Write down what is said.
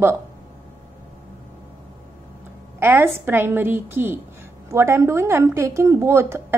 As primary key. What I'm doing, I'm taking both.